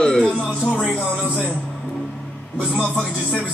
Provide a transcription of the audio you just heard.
$1,000 toe ring on, you know what I'm saying? But some motherfucking Giuseppe.